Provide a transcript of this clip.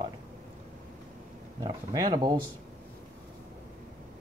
Now for the mandibles,